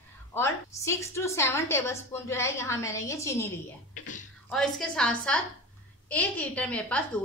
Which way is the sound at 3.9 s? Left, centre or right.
Left.